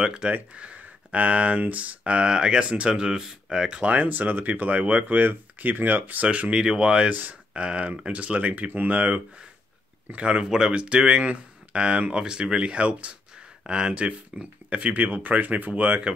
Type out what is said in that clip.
Workday. And I guess in terms of clients and other people I work with, keeping up social media wise, and just letting people know kind of what I was doing, obviously really helped. And if a few people approached me for work,